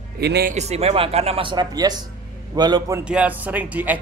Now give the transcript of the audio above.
Ini istimewa karena Mas Rabies walaupun dia sering di